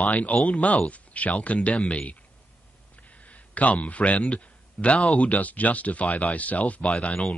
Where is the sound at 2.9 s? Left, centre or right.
Left.